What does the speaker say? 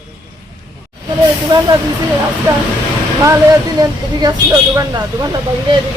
মানে দোকানটা দিছি আজকে মাল দিলেন, এদিকে আসলো দোকানটা, দোকানটা ভেঙে এদিকে।